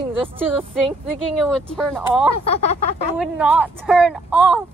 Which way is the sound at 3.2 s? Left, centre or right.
Centre.